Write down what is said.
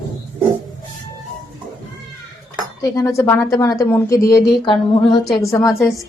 তো এখানে হচ্ছে বানাতে বানাতে মনকে দিয়ে দিই, কারণ মনে হচ্ছে এক্সাম আছে।